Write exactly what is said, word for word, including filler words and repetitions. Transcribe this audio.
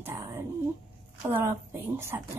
Done. A lot of things happen.